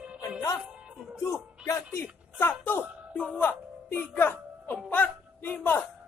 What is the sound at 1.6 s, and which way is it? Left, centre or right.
Music, left.